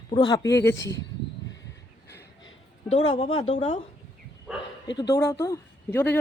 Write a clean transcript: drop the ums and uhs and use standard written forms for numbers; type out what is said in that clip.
পুরো হাঁপিয়ে গেছি। দৌড়াও বাবা, দৌড়াও, একটু দৌড়াও তো জোরে জোরে।